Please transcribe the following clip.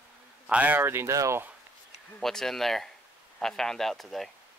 I already know what's in there. I found out today.